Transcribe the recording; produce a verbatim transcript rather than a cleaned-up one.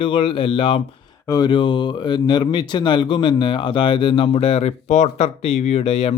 എല്ലാം ഒരു നിർമ്മിച്ച് നൽകുമെന്ന്, അതായത് നമ്മുടെ റിപ്പോർട്ടർ ടി വിയുടെ എം.